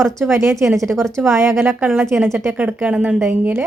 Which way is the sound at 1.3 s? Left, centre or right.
Right.